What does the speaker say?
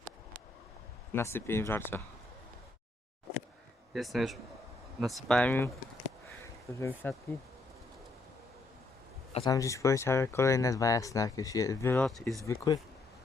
Nasypię im żarcia. Jestem już, nasypałem im, złożyłem siatki. A tam gdzieś poleciały kolejne dwa jasne jakieś, wylot i zwykły.